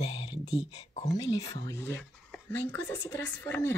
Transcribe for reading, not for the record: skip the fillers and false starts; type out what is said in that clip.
Verdi come le foglie. Ma in cosa si trasformerà?